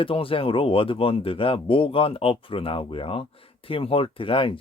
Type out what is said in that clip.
동생으로 워드 본드가 모건 어프로 나오고요. 팀 홀트가